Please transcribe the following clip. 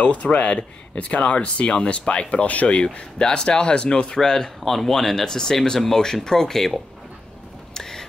No thread. It's kind of hard to see on this bike, but I'll show you. That style has no thread on one end. That's the same as a Motion Pro cable.